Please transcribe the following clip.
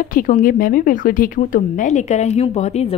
ठीक होंगे, मैं भी बिल्कुल ठीक हूँ। तो मैं लेकर आई हूँ बहुत ही।